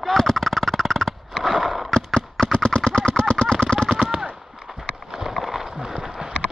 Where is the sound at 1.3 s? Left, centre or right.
Centre.